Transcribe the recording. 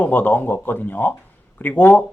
뭐 넣은 거 없거든요. 그리고